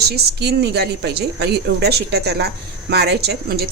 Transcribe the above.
अशी स्किन निघाली पाहिजे आणि एवढ्या शिट्ट्या त्याला मारायच्या आहेत, म्हणजे.